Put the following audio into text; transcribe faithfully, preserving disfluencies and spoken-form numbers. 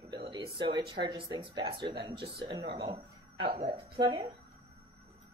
Capabilities, so it charges things faster than just a normal outlet plug-in.